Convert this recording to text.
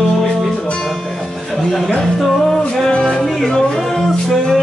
港が見下ろせ。